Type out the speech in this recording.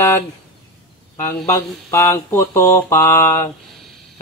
Pang puto, pang.